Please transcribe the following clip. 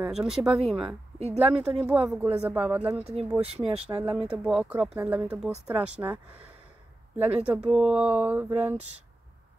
Że my się bawimy. I dla mnie to nie była w ogóle zabawa, dla mnie to nie było śmieszne, dla mnie to było okropne, dla mnie to było straszne. Dla mnie to było wręcz.